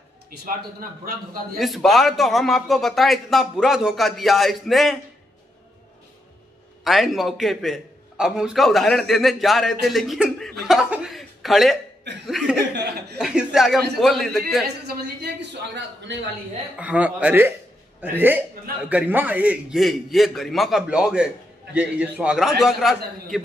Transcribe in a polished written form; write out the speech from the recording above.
इस बार तो इतना बुरा धोखा दिया। इस बार तो हम आपको बताएं इतना बुरा धोखा दिया है इसने ऐन मौके पे। अब हम उसका उदाहरण देने जा रहे थे लेकिन खड़े इससे आगे हम बोल नहीं सकते। ऐसे समझ लीजिए कि सुहागरात होने वाली है। हाँ, अरे अरे मतलब गरिमा, ये गरिमा का ब्लॉग है, ये सुहागरात की।